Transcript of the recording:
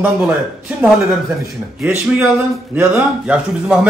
Ondan dolayı. Şimdi hallederim senin işini. Geç mi geldin? Neden? Ya şu bizim Ahmet.